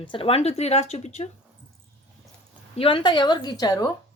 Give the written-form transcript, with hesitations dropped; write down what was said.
సరే, 1 2 3 రాసి చూపించు. ఇవంతా ఎవరు గీచారు?